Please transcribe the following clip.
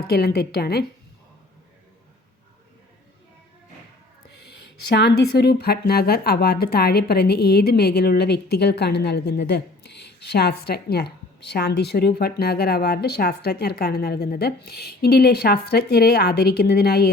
ബാക്കിയെല്ലാം തെറ്റാണ്. ശാന്തി സ്വരൂപ് ഭട്നാഗർ അവാർഡ് താഴെ പറയുന്ന ഏത് മേഖലയിലുള്ള വ്യക്തികൾക്കാണ് നൽകുന്നത്? ശാസ്ത്രജ്ഞർ. ശാന്തി സ്വരൂപ് ഭട്നാഗർ അവാർഡ് ശാസ്ത്രജ്ഞർക്കാണ് നൽകുന്നത്. ഇന്ത്യയിലെ ശാസ്ത്രജ്ഞരെ ആദരിക്കുന്നതിനായി.